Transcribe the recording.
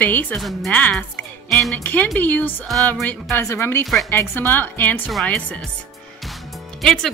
Face as a mask and can be used as a remedy for eczema and psoriasis. It's a